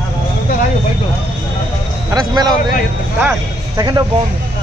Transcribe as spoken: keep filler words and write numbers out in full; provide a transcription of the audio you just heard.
అన్న, సినిమా ఎలా ఉంది? సెకండ్ హాఫ్ బాగుంది.